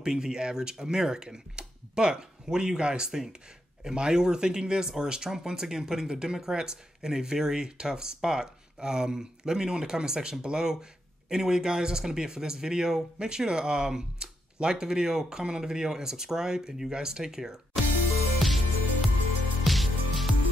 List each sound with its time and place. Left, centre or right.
0.0 s speech: centre
18.4 s music: centre